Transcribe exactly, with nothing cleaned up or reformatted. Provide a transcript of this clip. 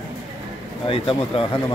Ahí estamos trabajando.